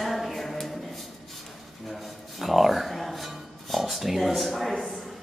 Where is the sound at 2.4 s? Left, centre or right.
Centre.